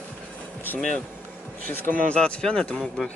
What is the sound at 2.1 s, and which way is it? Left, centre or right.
Speech, left.